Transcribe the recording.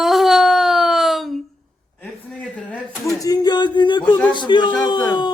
Allah'ım. Hepsini getirin hepsini. Bu cin gözlüğüne Boşaltın, konuşuyor. boşaltın.